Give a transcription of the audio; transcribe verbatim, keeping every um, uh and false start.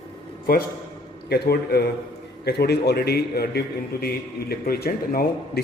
First, cathode, uh, cathode is already uh, dipped into the electroetchant. Now this